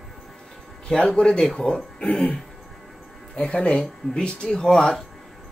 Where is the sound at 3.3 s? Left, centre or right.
Left.